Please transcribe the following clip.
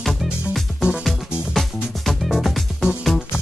(no speech)